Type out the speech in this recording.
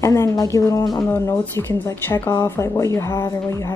And then like your little on the notes, you can like check off like what you have or what you have.